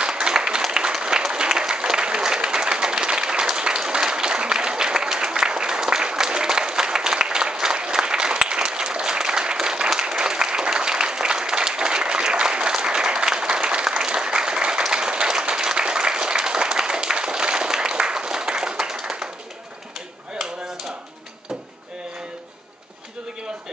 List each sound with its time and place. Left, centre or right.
0.0 s applause: right